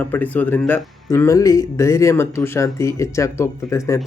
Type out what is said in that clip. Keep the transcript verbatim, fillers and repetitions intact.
ಪಠಿಸೋದ್ರಿಂದ ನಿಮ್ಮಲ್ಲಿ ಧೈರ್ಯ ಮತ್ತು ಶಾಂತಿ ಹೆಚ್ಚಾಗ್ತಾ ಹೋಗ್ತದೆ ಸ್ನೇಹಿತರೆ.